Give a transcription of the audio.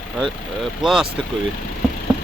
Пластикові.